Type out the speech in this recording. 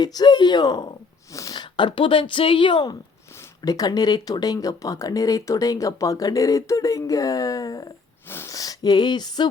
செய்யும், அற்புதம் செய்யும். அப்படி கண்ணீரை துடைங்கப்பா, கண்ணீரை துடைங்கப்பா, கண்ணீரை துடைங்க. ஏசு.